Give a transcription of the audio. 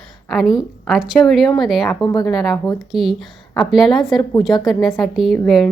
आणि आजच्या व्हिडिओमध्ये आपण बघणार आहोत की आपल्याला जर पूजा करण्यासाठी वेळ